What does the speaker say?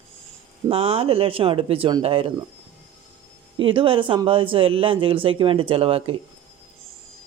4 ലക്ഷം അടുപ്പിച്ചുണ്ടായിരുന്നു. ഇതുവരെ സമ്പാദിച്ചതെല്ലാം ചികിത്സയ്ക്ക് വേണ്ടി ചിലവാക്കി.